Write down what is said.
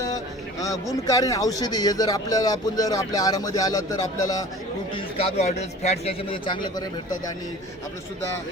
गुणकारी औषधी हे जर आपल्याला आपण जर आपल्या आहारामध्ये आला तर आपल्याला proteins, carbohydrates, fats याच्यामध्ये चांगल्या प्रकारे भेटतात आणि आपलं सुद्धा.